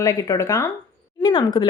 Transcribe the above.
ഇട്ട് കൊടുക്കാം. ഇനി നമുക്കിതിൽ.